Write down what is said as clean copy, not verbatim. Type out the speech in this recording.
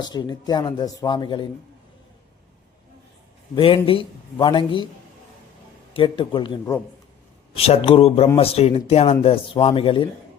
ஸ்ரீ நித்யானந்த சுவாமிகளின் வேண்டி வணங்கி கேட்டுக்கொள்கின்றோம். சத்குரு பிரம்மஸ்ரீ நித்யானந்த சுவாமிகளின்.